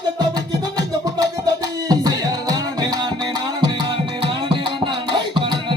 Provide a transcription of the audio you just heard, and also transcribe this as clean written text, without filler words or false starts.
தவிக்குது நெஞ்ச முன்னாக்கு தடி.